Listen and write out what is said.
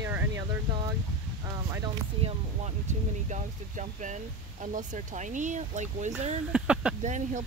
Or any other dog. I don't see him wanting too many dogs to jump in unless they're tiny, like Wizard. Then he'll